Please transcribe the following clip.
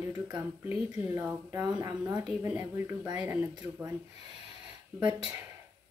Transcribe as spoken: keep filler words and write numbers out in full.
Due to complete lockdown, I'm not even able to buy another one. But.